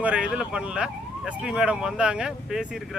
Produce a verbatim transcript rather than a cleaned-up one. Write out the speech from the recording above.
இதில் பண்ணல. SP madam வந்தாங்க, பேசியிருக்கிறாங்க.